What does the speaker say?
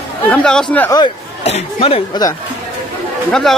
ओंखाम जागासिनो। ओइ मा होनदों बाजा? ओंखाम।